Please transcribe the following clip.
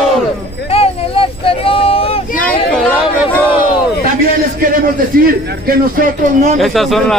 En el exterior. También les queremos decir que nosotros no nos Estas son